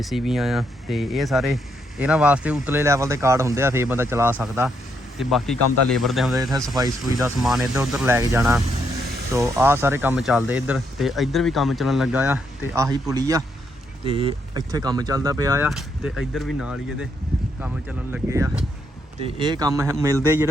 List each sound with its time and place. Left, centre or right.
0.0 s speech: centre